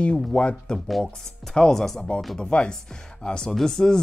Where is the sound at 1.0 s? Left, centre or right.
Centre.